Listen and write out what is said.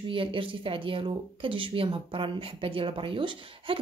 شوية الارتفاع ديالو كتجي شوية مهبره الحبة ديال البريوش.